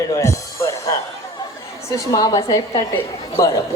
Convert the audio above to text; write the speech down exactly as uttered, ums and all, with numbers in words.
डोळ्यात. बरं, हा. सुषमा आबासाहेब ताटे. बरं.